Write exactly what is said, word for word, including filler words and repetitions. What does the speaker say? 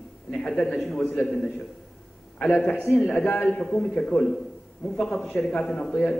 يعني حددنا شنو وسيلة النشر، على تحسين الأداء الحكومي ككل، مو فقط الشركات النفطية.